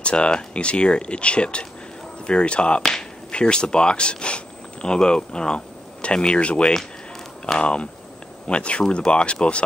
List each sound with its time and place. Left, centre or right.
0.0 s speech: left
2.8 s speech: centre